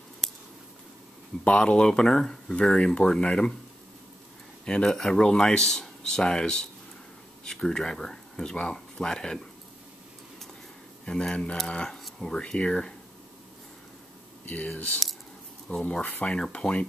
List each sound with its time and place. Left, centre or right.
1.4 s speech: left
4.6 s speech: centre
11.1 s speech: centre
14.4 s a sound: left
15.7 s speech: centre
16.0 s speech: left
16.3 s speech: centre